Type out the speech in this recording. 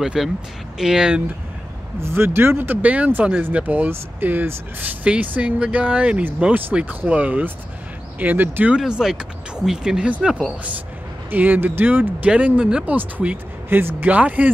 With him, and the dude with the bands on his nipples is facing the guy, and he's mostly clothed, and the dude is like tweaking his nipples, and the dude getting the nipples tweaked has got his